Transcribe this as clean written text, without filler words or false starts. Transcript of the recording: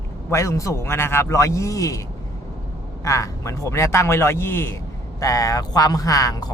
ไว้สูงๆนะครับ120เหมือนผมเนี่ยตั้งไว้120แต่ความห่างของ